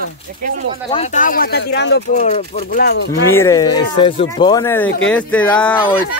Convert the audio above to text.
Es que ¿cuánta agua está tirando por lado? Mire, se supone de que este da